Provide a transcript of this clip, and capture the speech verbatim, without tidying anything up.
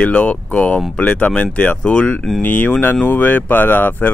Cielo completamente azul, ni una nube para hacer.